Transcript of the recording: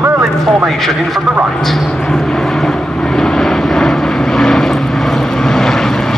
Merlin formation in from the right.